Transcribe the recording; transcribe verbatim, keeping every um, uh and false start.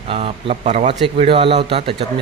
आपला परवाच एक व्हिडिओ आला होता, त्याच्यात मी.